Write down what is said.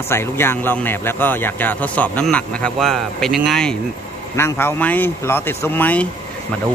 ใส่ลูกยางรองแหนบแล้วก็อยากจะทดสอบน้ำหนักนะครับว่าเป็นยังไง นั่งเผาไหมล้อติดซุ้มไหมมาดู